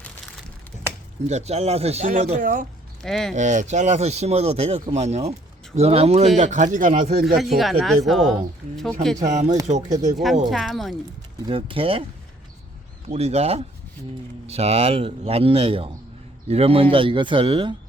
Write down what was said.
이제 잘라서 심어도 잘라버려요. 예. 예, 잘라서 심어도 되겠구만요. 이 나무는 이제 가지가 나서 이제 가지가 좋게 나서 되고 좋게 참참이 좋게 되고 참참은 이렇게 뿌리가 잘 났네요. 이러면 이제 이것을.